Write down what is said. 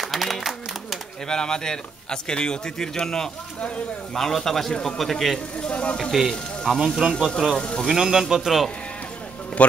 আমি এবার আমাদের আজকের এই অতিথির জন্য মানবতাবাসীর পক্ষ থেকে একটি আমন্ত্রণপত্র, অভিনন্দনপত্র।